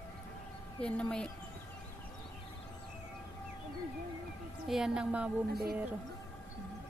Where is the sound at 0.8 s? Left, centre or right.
Centre.